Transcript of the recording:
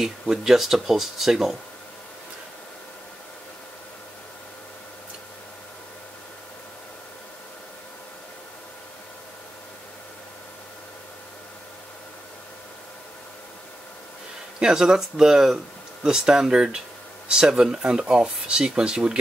With just a pulsed signal. Yeah, so that's the standard 7 and off sequence you would get.